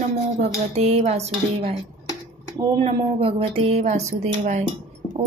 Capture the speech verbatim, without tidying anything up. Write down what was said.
नमो भगवते वासुदेवाय. ओम नमो भगवते वासुदेवाय.